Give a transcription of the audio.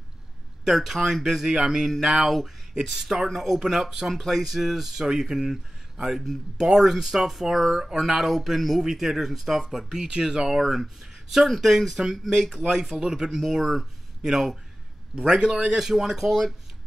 their time busy. I mean, now it's starting to open up some places, so you can, bars and stuff are not open, movie theaters and stuff, but beaches are, and certain things to make life a little bit more, you know, regular, I guess you want to call it.